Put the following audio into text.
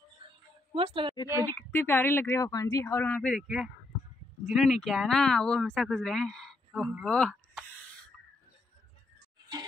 मस्त लग रहा है, कितने प्यारे लग रहे हैं भगवान जी। और वहाँ पे देखिए जिन्होंने किया है ना वो हमेशा खुश रहे। ओहो।